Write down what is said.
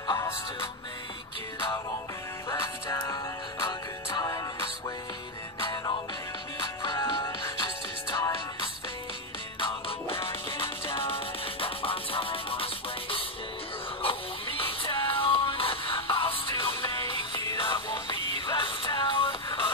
I'll still make it, I won't be left out. A good time is waiting and I'll make me proud. Just as time is fading, I'll look back and doubt that my time was wasted. Hold me down, I'll still make it, I won't be left out.